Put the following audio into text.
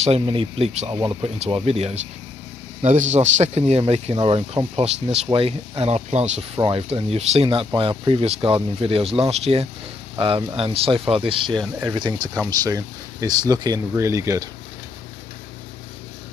So many bleeps that I want to put into our videos. Now this is our second year making our own compost in this way, and our plants have thrived, and you've seen that by our previous gardening videos last year, and so far this year, and everything to come soon. It's looking really good.